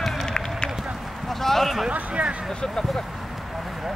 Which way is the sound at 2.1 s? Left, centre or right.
Right.